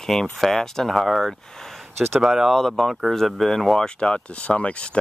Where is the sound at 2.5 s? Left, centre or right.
Centre.